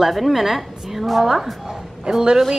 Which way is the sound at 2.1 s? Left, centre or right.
Right.